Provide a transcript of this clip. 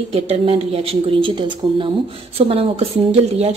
గెటర్మ్యాన్ reaction గురించి తెలుసుకుంటున్నాము. So మనం ఒక సింగిల్ రియాక్షన్